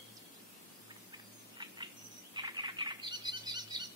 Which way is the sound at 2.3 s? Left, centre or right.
Centre.